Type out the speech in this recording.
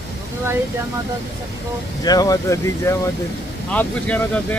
भाई जय माता दी सबको। जय माता दी, जय माता दी। आप कुछ कहना चाहते हैं?